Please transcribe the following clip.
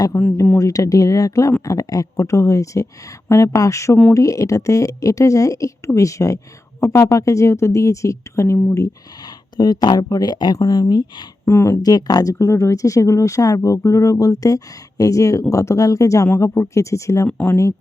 এখন মুড়িটা ঢেলে রাখলাম, আর এক কোটো হয়েছে, মানে 500 মুড়ি এটাতে এঁটে যায়, একটু বেশি হয়। ওর পাপাকে যেহেতু দিয়েছি একটুখানি মুড়ি, তো তারপরে এখন আমি যে কাজগুলো রয়েছে সেগুলো সারবো। ওগুলোরও বলতে এই যে গতকালকে জামা কাপড় কেচেছিলাম অনেক।